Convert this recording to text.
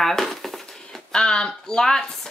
Lots